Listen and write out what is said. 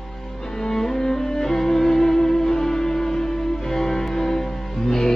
(no speech)